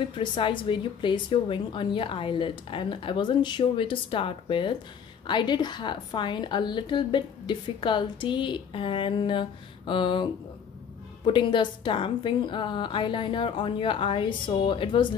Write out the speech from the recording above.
Precise where you place your wing on your eyelid, and I wasn't sure where to start with. I did find a little bit difficulty and putting the stamp wing eyeliner on your eye, so it was